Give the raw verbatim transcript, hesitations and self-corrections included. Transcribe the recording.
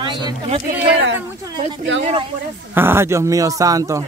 Fue el primero por eso. Ay, Dios mío santo.